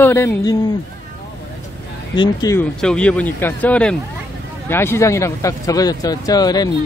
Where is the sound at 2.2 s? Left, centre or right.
Centre.